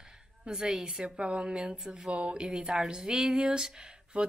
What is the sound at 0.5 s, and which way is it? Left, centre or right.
Speech, centre.